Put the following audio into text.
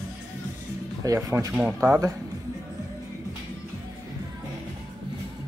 Aí a fonte montada.